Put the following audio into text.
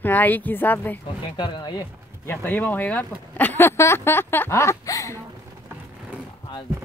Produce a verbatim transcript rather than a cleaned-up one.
Ahí quizás ve. ¿Con quién cargan allí? Y hasta ahí vamos a llegar, pues. ¿Ah?